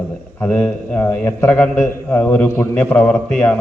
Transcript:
അത് എത്ര കണ്ട് ഒരു പുണ്യപ്രവൃത്തിയാണ്.